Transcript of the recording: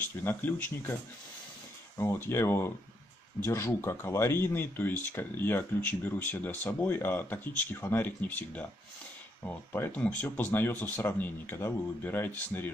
Наключника. Вот, я его держу как аварийный, то есть я ключи беру всегда с собой, а тактический фонарик не всегда. Вот, поэтому все познается в сравнении, когда вы выбираете снаряжение.